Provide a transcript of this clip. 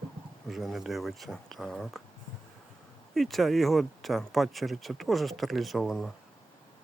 Вже не дивиться. Так. І ця його ця падчериця теж стерилізована.